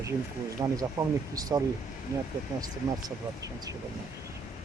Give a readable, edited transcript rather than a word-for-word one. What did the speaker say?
Zimku, znany zapomnik historii dnia 15 marca 2017.